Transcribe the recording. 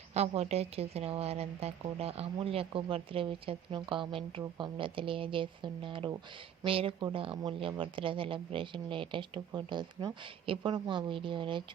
ఆ ఫొటోస్ చూసిన వారంతా కూడా అమూల్యకు బర్త్డే విషెస్ను కామెంట్ రూపంలో తెలియజేస్తున్నారు. మీరు కూడా అమూల్య birthday celebration latest ఫొటోస్ను ఇప్పుడు మా వీడియోలో.